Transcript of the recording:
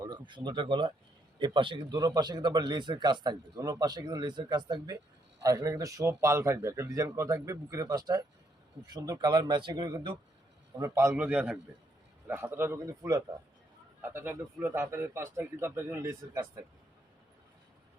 ওটা খুব সুন্দর একটা গলা। এ পাশে কিন্তু দোনো পাশে কিন্তু আবার লেসের কাজ থাকবে, দোনো পাশে কিন্তু লেসের কাজ থাকবে। আর এখানে কিন্তু শো পাল থাকবে, একটা ডিজাইন করা থাকবে বুকের পাশটায়, খুব সুন্দর কালার ম্যাচিং করে কিন্তু আপনার পালগুলো দেওয়া থাকবে। এটা হাতাটা হবে কিন্তু ফুল হাতা, হাতাটা হবে ফুল হাতা, হাতার পাশটায় কিন্তু আপনার কিন্তু লেসের কাজ থাকবে।